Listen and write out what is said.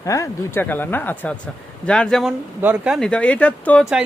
হ্যাঁ, দুইটা কালার না? আচ্ছা আচ্ছা, যার যেমন দরকার নিতে। এটা তো চাইলে।